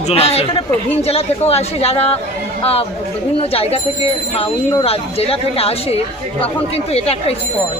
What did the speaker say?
হ্যাঁ, এখানে প্রবীণ জেলা থেকেও আসে, যারা বিভিন্ন জায়গা থেকে বা অন্য জেলা থেকে আসে, তখন কিন্তু এটা একটা স্পট।